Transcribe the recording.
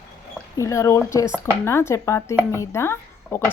ఇలా రోల్ చేసుకున్న చపాతీ మీద ఒక